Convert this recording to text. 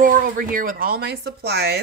Over here with all my supplies.